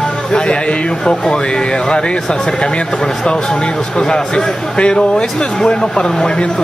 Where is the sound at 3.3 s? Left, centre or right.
Left.